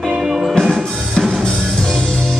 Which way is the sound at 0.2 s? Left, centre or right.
Centre.